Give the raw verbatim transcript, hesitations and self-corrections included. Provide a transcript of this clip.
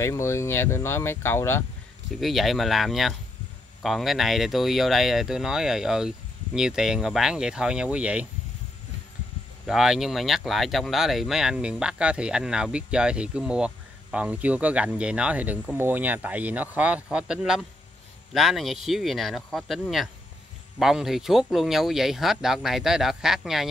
bảy mươi nghe tôi nói mấy câu đó thì cứ vậy mà làm nha. Còn cái này thì tôi vô đây thì tôi nói rồi, ừ, nhiêu tiền rồi bán vậy thôi nha quý vị. Rồi nhưng mà nhắc lại trong đó thì mấy anh miền Bắc á, thì anh nào biết chơi thì cứ mua, còn chưa có gành về nó thì đừng có mua nha, tại vì nó khó khó tính lắm. Lá nó nhỏ xíu vậy nè, nó khó tính nha. Bông thì suốt luôn nha quý vị, hết đợt này tới đợt khác nha.